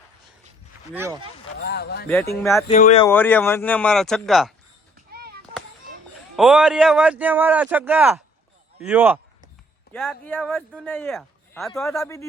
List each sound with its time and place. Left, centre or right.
0.9 s speech: centre
1.5 s speech: left
2.4 s speech: centre
5.1 s a sound: right
6.3 s speech: centre
8.8 s a sound: centre
9.9 s speech: centre